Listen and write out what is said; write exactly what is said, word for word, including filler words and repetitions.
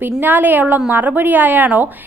പിന്നാലെയുള്ള മറുപടിയായാണോ?